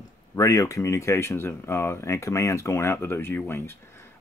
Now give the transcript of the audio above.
radio communications and commands going out to those U-Wings.